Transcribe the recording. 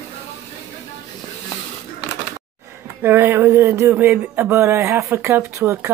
Alright, we're going to do maybe about a half a cup to a cup.